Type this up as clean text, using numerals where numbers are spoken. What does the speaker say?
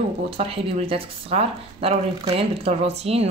وتفرحي بوليداتك الصغار. ضروري كاين نبدلوا الروتين.